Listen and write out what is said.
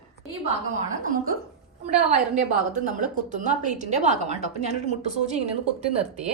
ഈ ഭാഗമാണ് നമുക്ക് നമ്മുടെ ആ വയറിന്റെ ഭാഗത്ത് നമ്മൾ കുത്തുന്ന ആ പ്ലീറ്റിന്റെ ഭാഗമാണ് കേട്ടോ. അപ്പം ഞാനൊരു മുട്ടുസൂചി ഇങ്ങനെ ഒന്ന് കുത്തി നിർത്തിയേ.